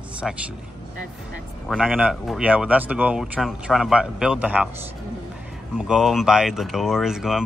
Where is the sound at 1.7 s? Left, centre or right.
Centre.